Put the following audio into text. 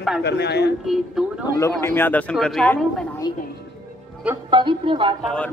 करने आए हैं। हम लोग टीम यहाँ दर्शन कर रही है। इस पवित्र वातावरण।